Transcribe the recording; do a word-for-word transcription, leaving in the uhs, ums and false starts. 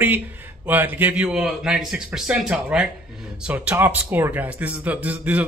Well, it gave you a ninety-six percentile, right? Mm-hmm. So top score, guys. This is the this, these are.